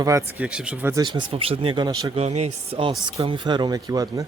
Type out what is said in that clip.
Prowadzki, jak się przeprowadziliśmy z poprzedniego naszego miejsca. O, squamiferum, jaki ładny.